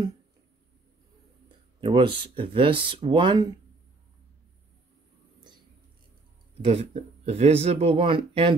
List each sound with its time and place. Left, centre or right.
1.8 s speech: centre
6.6 s speech: right